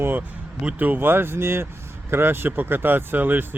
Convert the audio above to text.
Будьте уважні, краще покататися лишній.